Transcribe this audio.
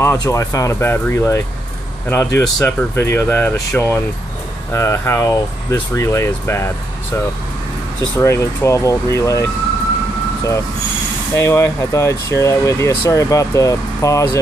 Module, I found a bad relay, and I'll do a separate video of that of showing how this relay is bad. So just a regular 12 volt relay. So anyway, I thought I'd share that with you. Sorry about the pause.